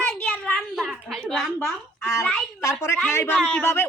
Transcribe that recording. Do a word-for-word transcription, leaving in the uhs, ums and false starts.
রানবাম আর তারপরে খাইবাম কিভাবে।